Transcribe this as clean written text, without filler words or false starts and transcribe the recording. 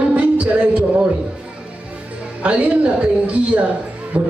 Binti anaitwa Maureen alienda akaingia.